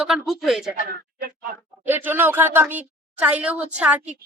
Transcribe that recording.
দোকান বুক হয়ে যায়। এর জন্য ওখানে তো আমি চাইলেও হচ্ছে আর কি।